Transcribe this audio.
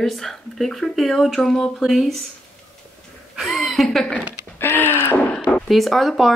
Here's the big reveal, drum roll please. These are the barn.